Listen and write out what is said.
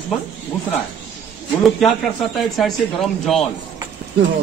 दुश्मन घुस रहा है। वो लोग क्या करता था, एक साइड से गर्म जल।